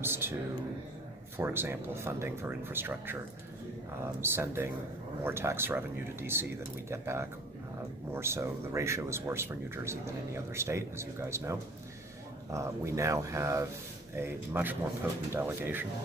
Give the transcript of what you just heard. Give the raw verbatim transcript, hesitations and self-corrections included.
To, for example, funding for infrastructure, um, sending more tax revenue to D C than we get back. Uh, more so, the ratio is worse for New Jersey than any other state, as you guys know. Uh, we now have a much more potent delegation.